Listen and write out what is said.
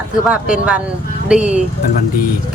ถือว่าเป็นวันดี เป็นวันดี